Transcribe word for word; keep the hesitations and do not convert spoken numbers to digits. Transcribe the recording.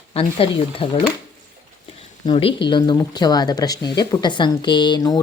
ಅಂತರ್ಯುದ್ಧಗಳು. ನೋಡಿ, ಇಲ್ಲೊಂದು ಮುಖ್ಯವಾದ ಪ್ರಶ್ನೆ ಇದೆ, ಪುಟ ಸಂಖ್ಯೆ ನೂರ.